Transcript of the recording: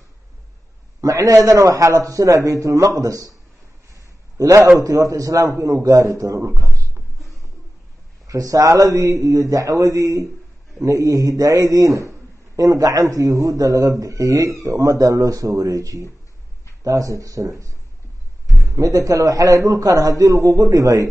Macnaheedana waxaa la tusinaya Baytulmaqdis ilaa uu tiri horta islaamku inuu gaari doono dhulkaas, risaaladii iyo dacwadii iyo hidaayadiina in gacanta Yahuudda laga bixiyey ee ummaddan loo soo wareejiyey, taasay tusinaysa. Midda kale waxaa ley dhulkan haddii lagugu dhibay.